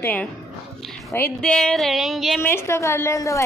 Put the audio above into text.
हैं भाई, दे रहे हैं ये मैच तो कर लें दो भाई।